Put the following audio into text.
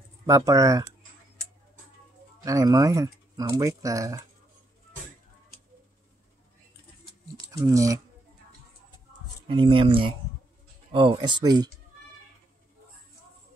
Barbara. Lá này mới ha, mà không biết là âm nhạc, anime âm nhạc. Oh, SV.